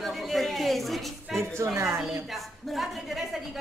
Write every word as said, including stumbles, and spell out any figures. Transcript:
Perché se personale. Madre Teresa di